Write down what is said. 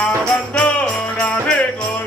Radhe.